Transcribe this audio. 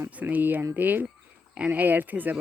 Hamısını yeyən deyil. Yəni əgər tezə.